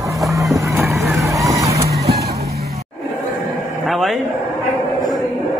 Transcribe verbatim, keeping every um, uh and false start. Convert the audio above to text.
হ্যাঁ ভাই।